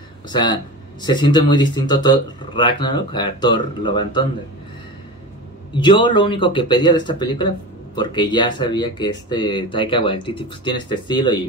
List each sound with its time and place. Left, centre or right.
0.3 s speech: centre
5.8 s speech: centre